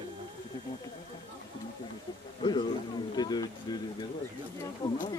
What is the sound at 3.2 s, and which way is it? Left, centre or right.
Speech, centre.